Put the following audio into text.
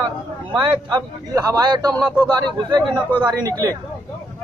मैं अब हवाई अड्डा में ना कोई गाड़ी घुसेगी ना कोई गाड़ी निकलेगी।